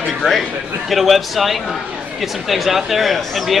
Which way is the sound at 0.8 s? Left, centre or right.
Centre.